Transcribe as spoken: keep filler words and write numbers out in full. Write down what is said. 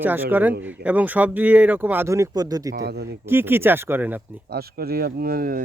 চাষ করেন এবং সব দিয়ে এরকম আধুনিক পদ্ধতিতে। আধুনিক। কি কি চাষ করেন আপনি? চাষ করি আপনার।